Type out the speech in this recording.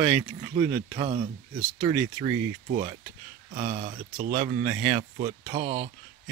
Length, including the tongue, is 33 foot. It's 11.5 foot tall.